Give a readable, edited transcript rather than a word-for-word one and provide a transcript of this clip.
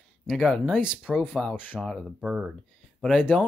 I got a nice profile shot of the bird, but I don't